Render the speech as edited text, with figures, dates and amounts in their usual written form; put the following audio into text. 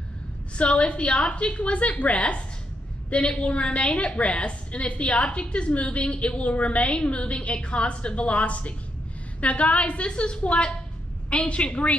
So if the object was at rest, then it will remain at rest, and if the object is moving, it will remain moving at constant velocity. Now guys, this is what ancient Greeks